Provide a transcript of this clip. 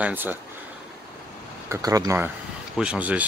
Останется как родное. Пусть он здесь.